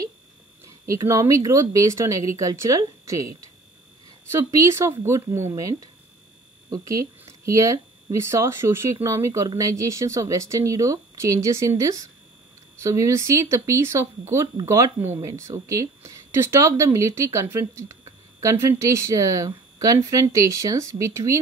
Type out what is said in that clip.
Economic growth based on agricultural trade. So peace of good movement. Okay, here we saw socio-economic organizations of Western Europe, changes in this. So we will see the peace of good God movements. Okay, to stop the military confrontations between